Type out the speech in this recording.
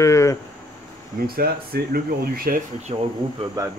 Donc ça, c'est le bureau du chef qui regroupe.